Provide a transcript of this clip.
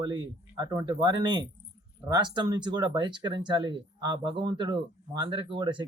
అటువంటి వారిని రాష్ట్రం నుంచి కూడా బహిష్కరించాలి. ఆ భగవంతుడు మా అందరికీ కూడా.